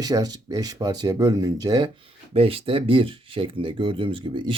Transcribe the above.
Eş parçaya bölününce 5'te 1 şeklinde gördüğümüz gibi.